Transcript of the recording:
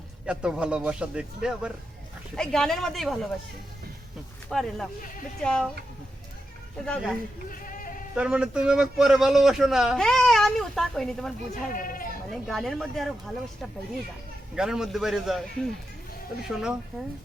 এত ভালোবাসা দেখলে আবার। এই গানের মধ্যেই ভালোবাসি। পারে না বুঝছাও তো যাও গা। তার মানে তুমি আমাকে পরে ভালোবাসো না? হ্যাঁ, আমি তা কইনি, তোমার বুঝাই বলেছি, মানে গানের মধ্যে আরো ভালোবাসাটা বেরিয়ে যায়। গানের মধ্যে বাইরে যায়। তাহলে শোনো। হ্যাঁ।